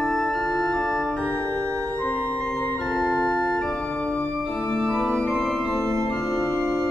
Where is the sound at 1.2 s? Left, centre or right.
Centre.